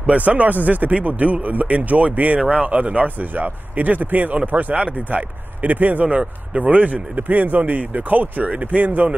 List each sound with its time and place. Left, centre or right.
0.0 s speech: right
6.0 s speech: right